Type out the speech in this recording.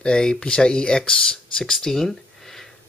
a PCIe X16.